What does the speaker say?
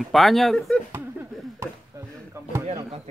Campañas.